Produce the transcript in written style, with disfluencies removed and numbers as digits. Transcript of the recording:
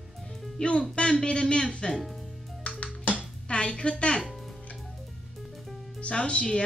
用半杯的面粉打一颗蛋，少许盐。